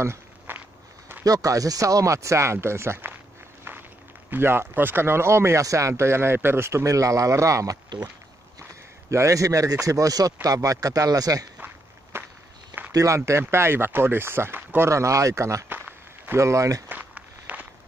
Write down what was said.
On jokaisessa omat sääntönsä. Ja koska ne on omia sääntöjä, ne ei perustu millään lailla Raamattuun. Ja esimerkiksi voisi ottaa vaikka tällaisen tilanteen päiväkodissa korona-aikana, jolloin